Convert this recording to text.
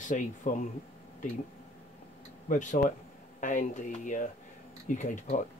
See from the website and the UK